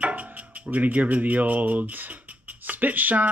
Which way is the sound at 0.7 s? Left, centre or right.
Right.